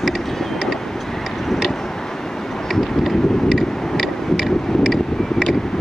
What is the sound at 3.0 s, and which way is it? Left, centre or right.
Vehicle, centre.